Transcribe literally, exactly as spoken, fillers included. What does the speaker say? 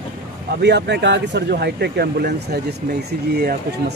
अभी आपने कहा कि सर जो hi tech ambulance है जिसमें ई सी जी या कुछ।